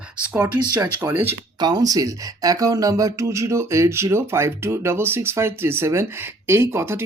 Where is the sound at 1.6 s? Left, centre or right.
Right.